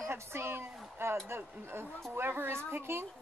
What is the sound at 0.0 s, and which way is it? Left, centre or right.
A woman's voice, right.